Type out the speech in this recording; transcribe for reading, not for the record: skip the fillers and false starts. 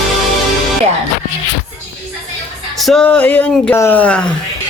Yan. So, ayun.